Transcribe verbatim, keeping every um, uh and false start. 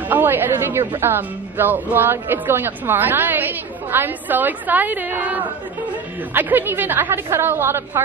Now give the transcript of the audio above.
Oh, I edited your um, belt vlog. It's going up tomorrow night. I'm so excited. I couldn't even, I had to cut out a lot of parts.